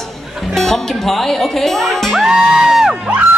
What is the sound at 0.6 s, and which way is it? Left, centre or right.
A man's voice, centre.